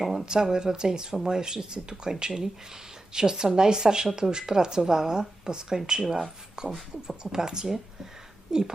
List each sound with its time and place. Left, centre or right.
0.0 s a sound: centre
0.3 s speech: right
6.7 s speech: centre
7.2 s speech: right